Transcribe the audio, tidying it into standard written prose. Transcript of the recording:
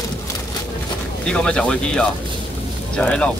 你讲欲食飞机啊？食彼老。